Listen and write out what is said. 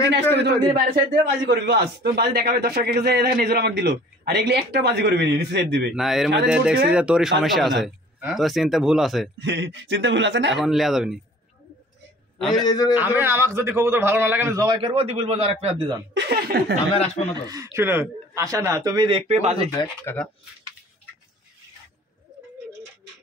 আসতে হবে, তুমি বাইরে সাইড দিয়ে বাজি করবি বাস। তুমি বাজি দেখাবে দর্শকের কাছে, দেখেন নিজের আমাকে দিল, আর এগুলি একটা বাজি করবি নি, নিচে সাইড দিবে। না, এর মধ্যে দেখছি যে তোরই সমস্যা আছে, তোর চিনতে ভুল আছে। চিনতে ভুল আছে না, এখন লিয়া যাবে নি। আমি আমাকে যদি কবুতর ভালো না লাগে আমি জবাই করবো, দি বলবো আর এক পেয়ার দিয়ে যান, আমি আর আসবো না তো। শুনো, আসা না, তুমি দেখবে বাজি। দেখ কাকা।